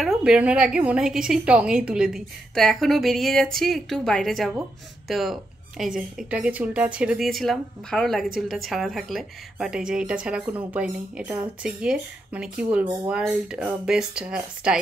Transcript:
বেরোনোর আগে মনে হয় কি সেই টঙেই তুলে দিই। তো এখনও বেরিয়ে যাচ্ছি, একটু বাইরে যাব। তো এই যে একটু আগে চুলটা ছেড়ে দিয়েছিলাম, ভালো লাগে চুলটা ছাড়া থাকলে, বাট এই যে এটা ছাড়া কোনো উপায় নেই। এটা হচ্ছে গিয়ে মানে কি বলবো, world best style.